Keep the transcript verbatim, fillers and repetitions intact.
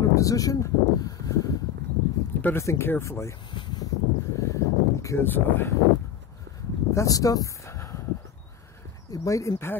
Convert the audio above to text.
Position, you better think carefully, because uh, that stuff, it might impact.